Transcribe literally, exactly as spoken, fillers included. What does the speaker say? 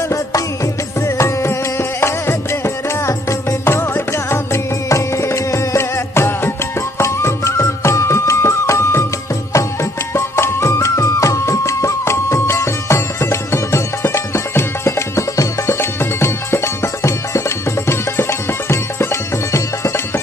नथी विसरे जंहिं राति मिलियो जानी।